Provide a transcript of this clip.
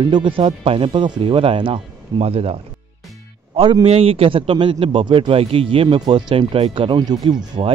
Window के साथ pineapple का फ्लेवर आया ना, मज़ेदार। और मैं ये कह सकता हूँ मैंने इतने बफे ट्राई किए, ये मैं first time try कर रहा हूँ जो कि।